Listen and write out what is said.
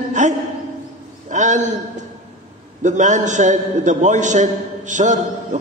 Hey? And the man said, the boy said, "Sir,